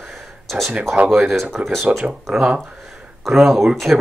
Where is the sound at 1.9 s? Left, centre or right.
Right.